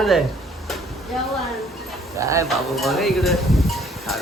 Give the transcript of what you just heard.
आहे? काय बाबा, बघा इकडे.